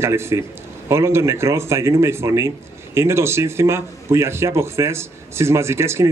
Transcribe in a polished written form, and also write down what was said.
Καλυφθεί. Όλων των νεκρών θα γίνουμε η φωνή είναι το σύνθημα που η αρχή από χθες στις μαζικές.